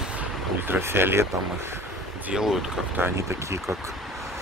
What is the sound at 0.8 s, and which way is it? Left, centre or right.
Speech, right.